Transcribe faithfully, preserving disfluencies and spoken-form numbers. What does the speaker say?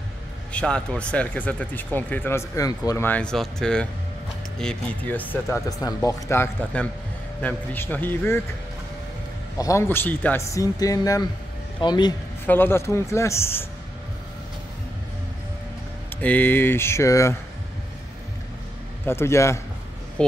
Sátor szerkezetet is konkrétan az önkormányzat építi össze, tehát ezt nem bakták, tehát nem, nem Krishna hívők. A hangosítás szintén nem a mi feladatunk lesz. És tehát ugye.